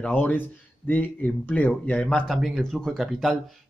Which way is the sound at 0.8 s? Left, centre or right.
Left.